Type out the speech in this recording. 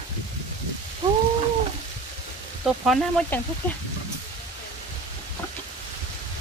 Tôi phó nam mới chẳng thích kìa.